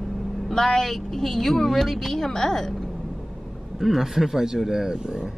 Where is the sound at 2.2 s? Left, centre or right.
Left.